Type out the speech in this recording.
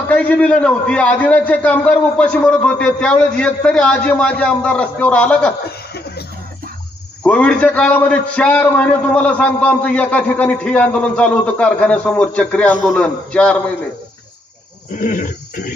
मकाईची बिलं नव्हती, आदिनाचे कामगार उपाशी मरत होते. त्यावेळेस एकतरी आजी माझे आमदार रस्त्यावर आला का? कोविडच्या काळामध्ये 4 महिने तुम्हाला सांगतो, आमचं एका ठिकाणी ठिय्या आंदोलन चालू होतं कारखान्यासमोर, चक्री आंदोलन 4 महिने.